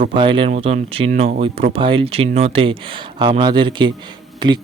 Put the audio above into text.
প্রোফাইলের মতন চিহ্ন, ওই প্রোফাইল চিহ্নতে আপনাদেরকে ক্লিক।